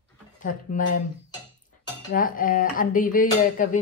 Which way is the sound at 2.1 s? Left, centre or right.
Left.